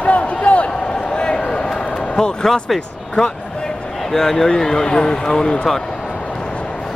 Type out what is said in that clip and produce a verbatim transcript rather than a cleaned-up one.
Going, keep going. Hold, cross face. Cross. Yeah, I know you're, you're, I won't even talk.